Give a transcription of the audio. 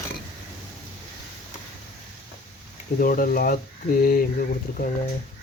இதோட லாக்கு எங்கே கொடுத்துருக்காங்க?